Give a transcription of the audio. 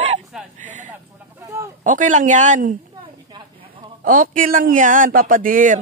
Okay lang yan. Okay lang yan, Papa Dear.